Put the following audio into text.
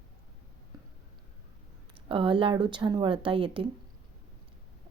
लाडू छान वळता येतील.